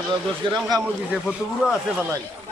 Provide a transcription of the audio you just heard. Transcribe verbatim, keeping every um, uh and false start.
দশ গ্রাম কাম হয়ে গেছে, ফটোগুলো আছে ফালাই।